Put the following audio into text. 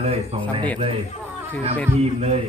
เลย สอง สำเร็จ เลย ถือเป็น นำทีมเลย